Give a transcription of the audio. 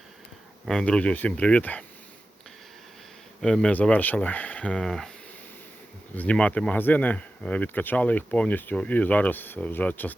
Друзі, всім привіт! Ми завершили знімати магазини, відкачали їх повністю і зараз вже.